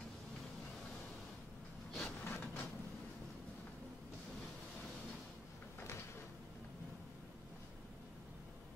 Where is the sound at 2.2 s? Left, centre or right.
Left.